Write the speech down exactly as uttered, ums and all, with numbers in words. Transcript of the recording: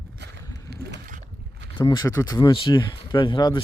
Тому що тут вночі п'ять градусів.